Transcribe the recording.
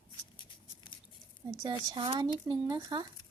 มันจะช้านิดนึงนะคะ